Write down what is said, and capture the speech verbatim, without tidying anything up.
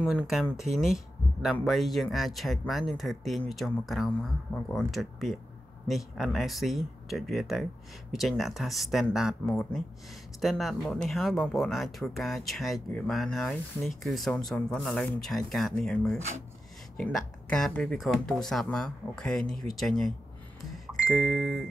មួយនឹងកម្មវិធីនេះដើម្បីយើងអាចឆែកបានយើងត្រូវទាញវាចុះមកក្រោមមកបងប្អូនចុចពាក្យនេះ N F C ចុចវាទៅវាចេញដាក់ថា standard mode នេះ standard mode នេះហើយបងប្អូនអាចធ្វើការឆែកវាបានហើយនេះគឺសូន្យសូន្យមួយឥឡូវខ្ញុំឆែកកាតនេះឲ្យមើលយើងដាក់កាតវាពីក្រោមទូរស័ព្ទមក OK នេះវាចេញហើយគឺ។